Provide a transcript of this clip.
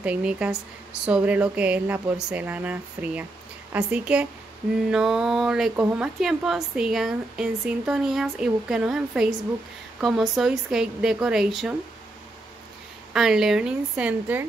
Técnicas sobre lo que es la porcelana fría. Así que no le cojo más tiempo, sigan en sintonías y búsquenos en Facebook como Soys Cake Decoration and Learning Center.